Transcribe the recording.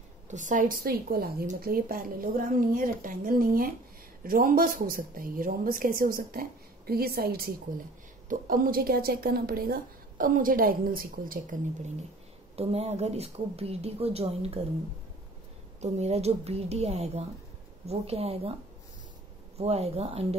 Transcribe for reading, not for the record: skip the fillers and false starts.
तो साइड्स तो इक्वल आ गई, मतलब ये पैरेललोग्राम नहीं है, रेक्टेंगल नहीं है, रोम्बस हो सकता है। ये रोम्बस कैसे हो सकता है? क्योंकि साइड्स इक्वल है। तो अब मुझे क्या चेक करना पड़ेगा? अब मुझे diagonals equal check करने पड़ेंगे। तो मैं अगर इसको BD को ज्वाइन करूं तो मेरा जो BD आएगा वो क्या आएगा? वो आएगा अंडर।